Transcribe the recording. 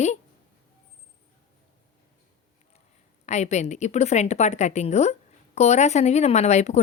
అయిపోయింది. ఇప్పుడు front part cutting. కోరాస్ అనేవి మన వైపుకు.